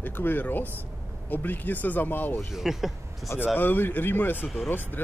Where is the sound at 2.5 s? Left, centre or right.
Centre.